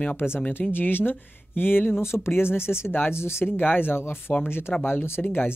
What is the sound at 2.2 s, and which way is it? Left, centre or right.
Speech, left.